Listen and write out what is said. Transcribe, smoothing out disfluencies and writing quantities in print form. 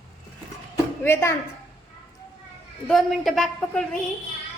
वेदांत, 2 मिनटं बॅग पकड रही.